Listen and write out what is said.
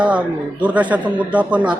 दुर्दशाचा मुद्दा पण.